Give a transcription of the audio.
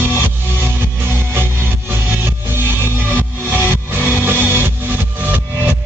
(no speech)